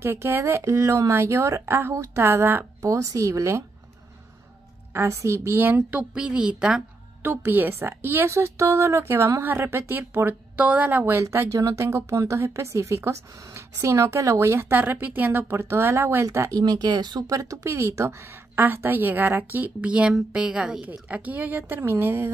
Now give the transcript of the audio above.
Que quede lo mayor ajustada posible, así bien tupidita tu pieza. Y eso es todo lo que vamos a repetir por toda la vuelta. Yo no tengo puntos específicos, sino que lo voy a estar repitiendo por toda la vuelta y me quedé súper tupidito hasta llegar aquí bien pegadito. Okay, aquí yo ya terminé de